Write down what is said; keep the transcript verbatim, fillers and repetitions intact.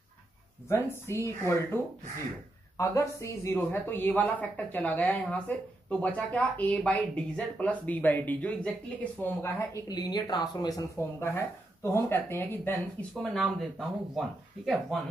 When c equal to zero, अगर c zero है तो ये वाला फैक्टर चला गया यहां से, तो बचा क्या a by d z plus b by d, जो एग्जैक्टली किस फॉर्म का है, एक linear transformation form का है। तो हम कहते हैं कि then इसको मैं नाम देता हूं वन, ठीक है, वन।